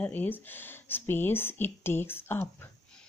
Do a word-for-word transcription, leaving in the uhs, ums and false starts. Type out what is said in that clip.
Is space it takes up.